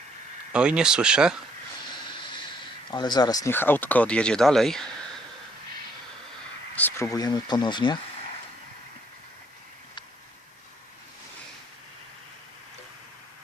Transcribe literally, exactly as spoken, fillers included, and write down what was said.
Oj, nie słyszę. Ale zaraz, niech autko odjedzie dalej. Spróbujemy ponownie.